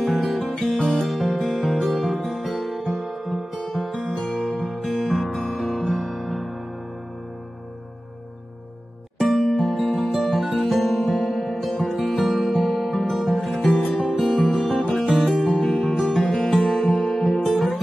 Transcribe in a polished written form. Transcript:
(no speech)